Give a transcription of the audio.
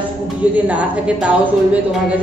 Scooty যদি না থাকে তাও চলবে তোমার কাছে।